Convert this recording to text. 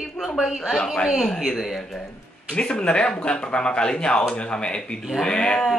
Pulang pagi lagi nih gitu ya kan. Ini sebenarnya bukan pertama kalinya Onyo sama Epi duet.